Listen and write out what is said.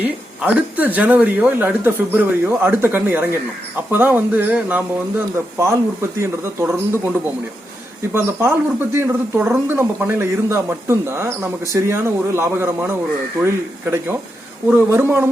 அடுத்த ஜனவரியோ இல்ல அடுத்த பிப்ரவரியோ அடுத்த கண்ணு இறங்கிடணும். அப்பதான் வந்து நாம வந்து அந்த பால் உற்பத்தின்றதை தொடர்ந்து கொண்டு போக முடியும். இப்ப அந்த பால் உற்பத்தின்றது தொடர்ந்து நம்ம பண்ணையில இருந்தா மட்டும்தான் நமக்கு சரியான ஒரு லாபகரமான ஒரு தொழில் கிடைக்கும், ஒரு வருமானமும்.